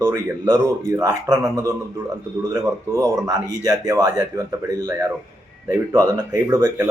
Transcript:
ಎಲ್ಲರೂ ಈ ರಾಷ್ಟ್ರ ನನ್ನದು ಅನ್ನೋದು ಅಂತ ದುಡಿದ್ರೆ ಹೊರತು ಅವ್ರು ನಾನು ಈ ಜಾತಿಯವ ಆ ಜಾತಿಯವ ಅಂತ ಬೆಳೀಲಿಲ್ಲ ಯಾರು. ದಯವಿಟ್ಟು ಅದನ್ನು ಕೈ ಬಿಡಬೇಕೆಲ್ಲ.